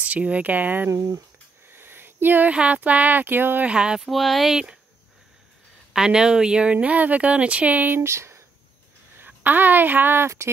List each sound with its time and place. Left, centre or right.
0.0 s speech: right
0.9 s speech: right
1.7 s a sound: right
2.5 s speech: right
3.6 s speech: centre
4.1 s speech: centre
5.9 s speech: centre; by 8.0 s right
8.0 s speech: right
9.2 s a woman's voice: right